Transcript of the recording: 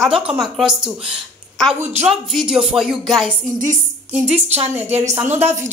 I don come across two. I will drop video for you guys in this channel. There is another video.